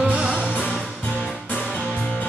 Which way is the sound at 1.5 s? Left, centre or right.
Left.